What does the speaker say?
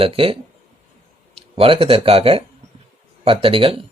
வடக்கு தெற்காக 10 அடிகள்.